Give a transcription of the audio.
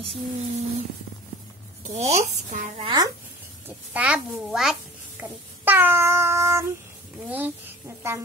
Sini. Oke, sekarang kita buat kentang. Ini kentang.